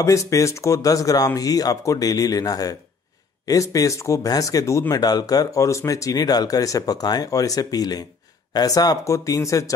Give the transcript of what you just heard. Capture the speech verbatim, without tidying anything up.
अब इस पेस्ट को दस ग्राम ही आपको डेली लेना है। इस पेस्ट को भैंस के दूध में डालकर और उसमें चीनी डालकर इसे पकाएं और इसे पी लें। ऐसा आपको तीन से।